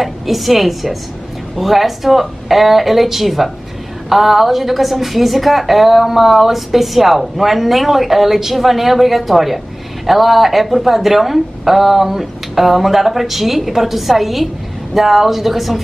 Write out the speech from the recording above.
e ciências. O resto é eletiva. A aula de educação física é uma aula especial, não é nem eletiva nem obrigatória. Ela é por padrão mandada para ti e para tu sair da aula de educação.